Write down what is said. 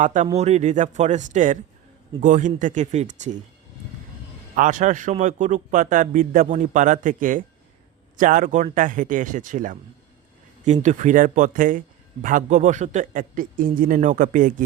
Matamuhuri reserve ফরেস্টের গহীন থেকে ফিরছি। আসার সময় কুরুকপাতার বিদ্যামণি পাড়া থেকে 4 ঘন্টা হেঁটে এসেছিলাম, কিন্তু ফেরার পথে ভাগ্যবশত একটি ইঞ্জিনের নৌকা পেয়ে।